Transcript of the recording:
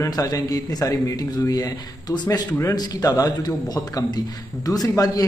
आ जाएंगे, इतनी सारी मीटिंग्स हुई हैं, तो उसमें स्टूडेंट्स की तादाद जो थी वो बहुत कम थी। दूसरी बात यह।